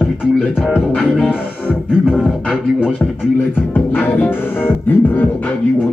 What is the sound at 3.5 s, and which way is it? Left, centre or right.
Music, left.